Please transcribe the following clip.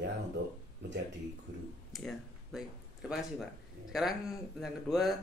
Untuk menjadi guru. Ya, baik. Terima kasih, Pak. Sekarang yang kedua.